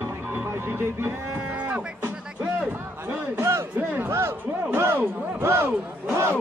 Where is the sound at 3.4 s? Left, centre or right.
Right.